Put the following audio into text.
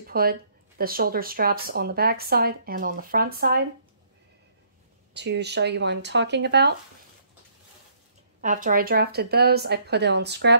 Put the shoulder straps on the back side and on the front side to show you what I'm talking about. After I drafted those, I put it on scrap